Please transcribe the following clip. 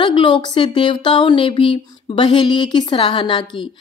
स्वर्गलोक से देवताओं ने भी बहेलिये की सराहना की।